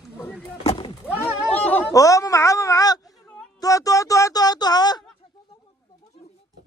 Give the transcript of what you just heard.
Ô, mà tua tua tua tua tua.